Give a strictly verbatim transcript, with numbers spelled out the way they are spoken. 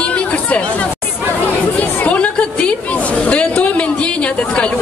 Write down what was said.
Kërcet. Po në këtë ditë do jetojmë me ndjenjat e të kaluarës.